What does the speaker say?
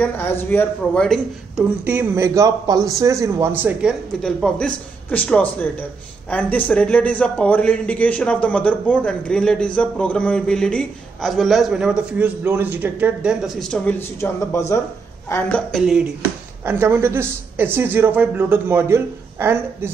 As we are providing 20 megapulses in 1 second with the help of this crystal oscillator. And this red light is a power LED indication of the motherboard, and green light is a programmable LED, as well as whenever the fuse blown is detected, then the system will switch on the buzzer and the LED. And coming to this HC05 Bluetooth module, and this